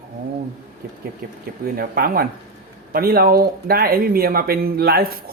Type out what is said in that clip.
โอ้เก็บเก็บเก็บเก็บปืนเดี๋ยวปั๊มก่อน ตอนนี้เราได้เอมิเมียมาเป็น life.